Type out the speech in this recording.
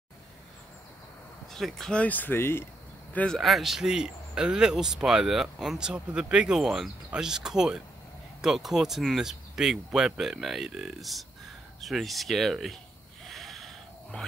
If you look closely, there's actually a little spider on top of the bigger one. I just caught it, got caught in this big web it made. It's really scary. My